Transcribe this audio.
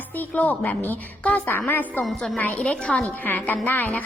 ซีกโลกแบบนี้ก็สามารถส่งจดหมายอิเล็กทรอนิกส์หากันได้นะคะ